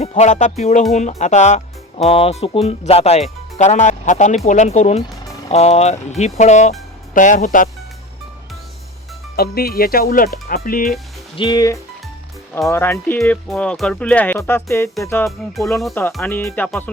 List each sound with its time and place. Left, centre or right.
0.0 s speech: left
9.3 s speech: left
11.3 s speech: centre
15.5 s speech: centre